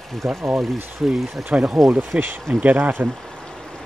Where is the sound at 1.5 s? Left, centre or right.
Right.